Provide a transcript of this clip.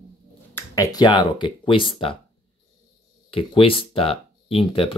È chiaro che questa interpretazione